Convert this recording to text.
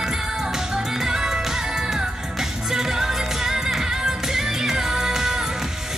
Over and over. 다쳐도 괜찮아, I run to you.